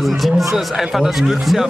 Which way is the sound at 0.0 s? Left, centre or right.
Centre.